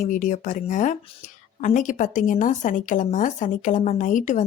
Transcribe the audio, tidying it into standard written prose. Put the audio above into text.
Video பாருங்கள். அன்னைக்கு பார்த்தீங்கன்னா சனிக்கிழமை நைட்டு.